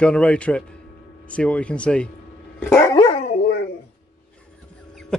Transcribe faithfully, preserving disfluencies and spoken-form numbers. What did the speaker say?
Go on a road trip, see what we can see.